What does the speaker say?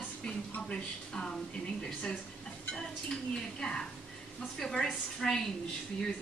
Been published in English, so it's a 13-year gap. It must feel very strange for you as